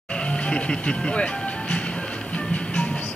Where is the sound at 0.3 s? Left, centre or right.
Left.